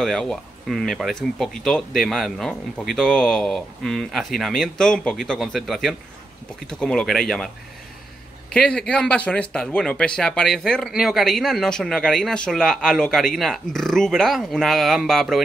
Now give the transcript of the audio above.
De agua. Me parece un poquito de más, ¿no? Un poquito hacinamiento, un poquito concentración, un poquito como lo queráis llamar. ¿Qué gambas son estas? Bueno, pese a parecer neocaridina, no son neocaridina, son la Halocaridina rubra, una gamba proveniente